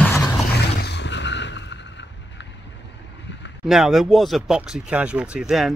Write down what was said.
Now, there was a boxy casualty then.